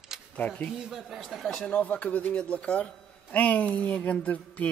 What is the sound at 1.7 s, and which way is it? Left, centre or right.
Speech, left.